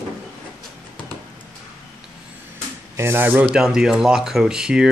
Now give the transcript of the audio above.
And I wrote down the unlock code here.